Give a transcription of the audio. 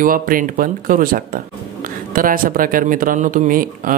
किंवा प्रिंट पण करू शकता. तर अशा प्रकारे मित्रांनो तुम्ही